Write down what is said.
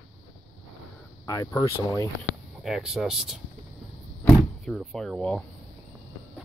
I personally accessed through the firewall.